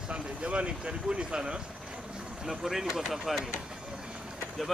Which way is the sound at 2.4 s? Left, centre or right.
Centre.